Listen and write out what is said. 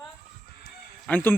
आणि तुम.